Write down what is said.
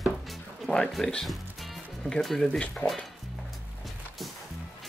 like this and get rid of this pot.